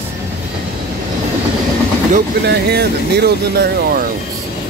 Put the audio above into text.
Dope in their hands and needles in their arms.